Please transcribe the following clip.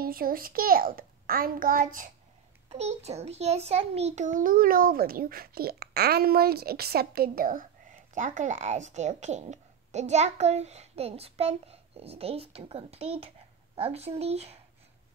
You so scared? I'm God's creature. He has sent me to rule over you. The animals accepted the jackal as their king. The jackal then spent his days to complete luxury.